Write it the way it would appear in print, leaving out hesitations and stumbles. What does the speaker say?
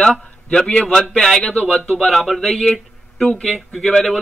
जब ये 1 पे आएगा तो 1 तो बराबर नहीं है 2 के, क्योंकि मैंने बोला।